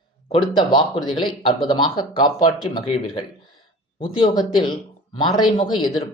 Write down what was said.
கொடுத்த வாக்குறுதிகளை அற்புதமாக காப்பாற்றி மகிழ்வீர்கள். உத்தியோகத்தில் மறைமுக எதிர்ப்பு.